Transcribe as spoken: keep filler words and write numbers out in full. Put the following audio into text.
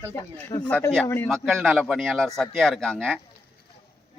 சத்யா, மக்கள் நல பணியாளர் சத்யா இருக்காங்க.